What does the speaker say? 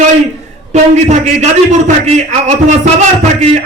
ওই টঙ্গী থাকি, গাজীপুর থাকি অথবা সাভার থাকি,